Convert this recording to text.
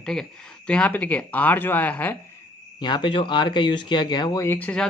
ठीक है। तो यहाँ पे देखिए आर जो आया है, यहाँ पे जो आर का यूज़ किया गया है वो एक से ज़्यादा।